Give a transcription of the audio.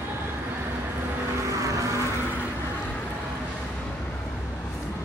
(no speech)